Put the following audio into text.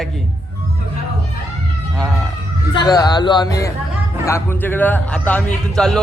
की हा, इकडं आलो आम्ही काकूंच्याकडं. आता आम्ही इथून चाललो.